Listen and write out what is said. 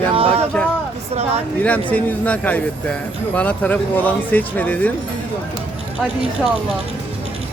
İrem bak İrem senin yüzünden kaybetti. Bana tarafı olanı seçme dedin. Hadi inşallah.